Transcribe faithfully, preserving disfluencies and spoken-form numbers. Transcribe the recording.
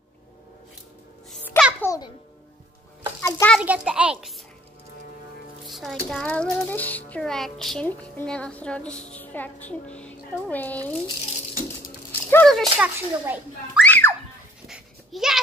Scaffolding. I gotta get the eggs. So I got a little distraction, and then I'll throw distraction away. Throw the distraction away. Yes!